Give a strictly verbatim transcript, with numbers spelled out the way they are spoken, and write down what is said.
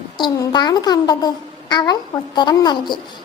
എന്താണ് കണ്ടത്? അവൾ ഉത്തരം നൽകി.